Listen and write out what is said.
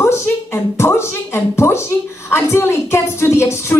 Pushing and pushing and pushing until it gets to the extreme.